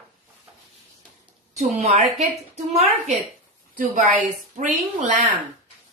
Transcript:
To market, to market, to buy spring lamb.